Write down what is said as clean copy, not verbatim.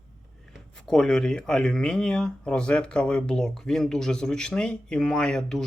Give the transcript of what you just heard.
В кольорі алюмінія розетковий блок. Він дуже зручний і має дуже